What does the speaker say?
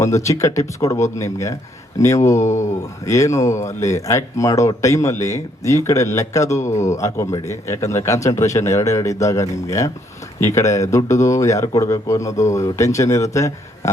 ಒಂದು ಚಿಕ್ಕ ಟಿಪ್ಸ್ ಕೊಡ್ಬೋದು ನಿಮಗೆ. ನೀವು ಏನು ಅಲ್ಲಿ ಆ್ಯಕ್ಟ್ ಮಾಡೋ ಟೈಮಲ್ಲಿ ಈ ಕಡೆ ಲೆಕ್ಕದು ಹಾಕೊಂಬೇಡಿ. ಯಾಕಂದರೆ ಕಾನ್ಸಂಟ್ರೇಷನ್ ಎರಡೆರಡು ಇದ್ದಾಗ ನಿಮಗೆ ಈ ಕಡೆ ದುಡ್ಡುದು ಯಾರು ಕೊಡಬೇಕು ಅನ್ನೋದು ಟೆನ್ಷನ್ ಇರುತ್ತೆ.